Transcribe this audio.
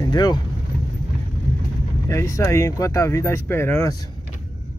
Entendeu? É isso aí, enquanto a vida há esperança.